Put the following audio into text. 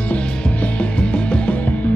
(no speech)